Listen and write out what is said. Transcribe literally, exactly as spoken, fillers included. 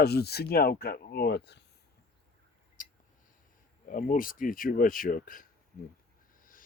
Кажуть, синявка, от. Амурський чубачок. Ну.